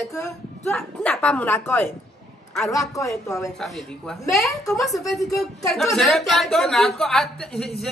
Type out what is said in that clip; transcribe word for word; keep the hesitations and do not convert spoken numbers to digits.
Que toi, tu n'as pas mon accord. Alors, accord et toi, ouais. Ça veut dire quoi? Mais comment se fait-il que quelqu'un... Non, je n'ai pas ton accord.